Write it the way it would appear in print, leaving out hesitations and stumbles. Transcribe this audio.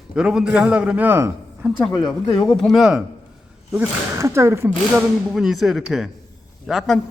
여러분들이 하려 그러면 한참 걸려. 근데 요거 보면 여기 살짝 이렇게 모자른 부분이 있어요. 이렇게 약간.